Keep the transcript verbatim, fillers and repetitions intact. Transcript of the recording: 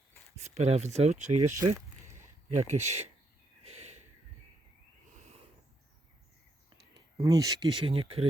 Sprawdzał, czy jeszcze jakieś miśki się nie kryją.